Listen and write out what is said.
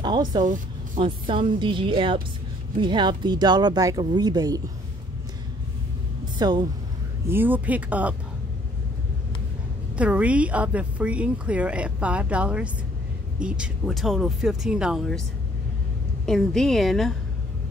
Also, on some DG apps, we have the dollar back rebate. So you will pick up 3 of the free and clear at $5 each, will total $15. And then